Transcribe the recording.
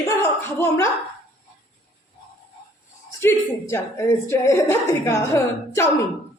এবার খাবো আমরা street food, chowmein.